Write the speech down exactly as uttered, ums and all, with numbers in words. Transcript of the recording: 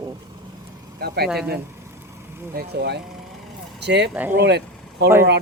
เก้าแปดเจ็ดหนึ่ง เลขสวย เชฟโรเลตโคโลรา